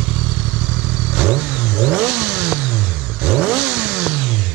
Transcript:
(no speech)